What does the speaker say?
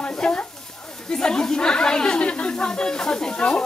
Bis er die Dinger klein geschnippelt hatte, das hat gebraucht.